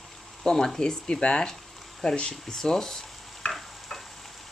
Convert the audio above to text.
Domates, biber, karışık bir sos.